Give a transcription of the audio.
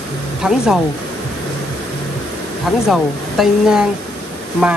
Thắng dầu tay ngang. Mà.